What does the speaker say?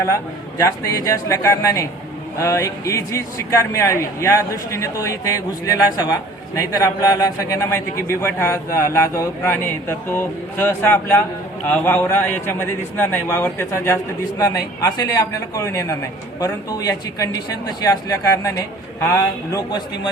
त्याला जास्त एज असल्या कारणाने एक इझी शिकार मिळावी या दृष्टीने तो इथे घुसलेला असावा. नाहीतर आपल्याला सगळ्यांना माहिती की बिबट हा लाजाळू प्राणी आहे, तर तो सहसा आपला वावरा याच्यामध्ये दिसणार नाही, वावर त्याचा जास्त दिसणार नाही, असेलही आपल्याला कळून येणार नाही. परंतु याची कंडिशन तशी असल्या कारणाने हा लोकवस्तीमध्ये.